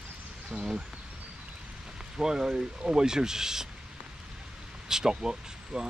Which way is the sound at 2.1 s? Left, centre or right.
Centre.